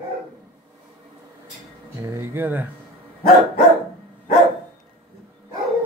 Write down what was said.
There you go there.